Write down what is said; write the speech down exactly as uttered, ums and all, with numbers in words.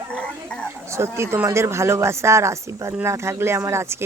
সত্যি তোমাদের ভালোবাসা আর আশীর্বাদ না থাকলে আমার আজকে।